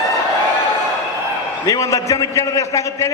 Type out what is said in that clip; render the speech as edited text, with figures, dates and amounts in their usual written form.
ನೀವೊಂದು 10 ಜನ ಕೇಳಿದ್ರೆ ಎಷ್ಟಾಗುತ್ತೆ ಹೇಳಿ?